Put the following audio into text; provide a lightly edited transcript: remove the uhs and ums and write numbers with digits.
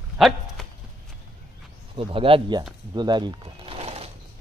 हट, तो भगा दिया दुलारी को।